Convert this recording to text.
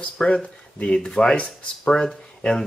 Spread, the device spread, and